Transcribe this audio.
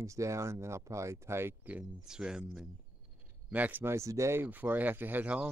Down, and then I'll probably hike and swim and maximize the day before I have to head home.